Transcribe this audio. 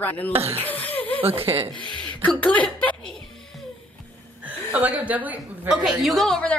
Run and look. Okay. Clip Penny. I'm like, I'm definitely very Okay, you go over there.